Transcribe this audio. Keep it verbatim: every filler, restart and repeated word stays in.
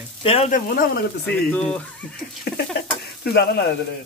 তেলটা বোনা বোনা করতেছি। তো তুই জানো না।